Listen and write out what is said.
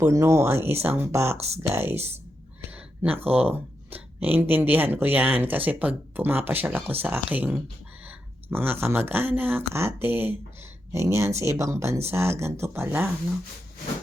Puno ang isang box, guys. Nako, naiintindihan ko yan kasi pag pumapasyal ako sa aking mga kamag-anak, ate, ganyan, sa ibang bansa, ganito pala, no?